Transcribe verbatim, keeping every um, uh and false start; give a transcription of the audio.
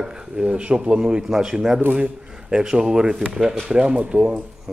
Що планують наші недруги. А якщо говорити прямо, то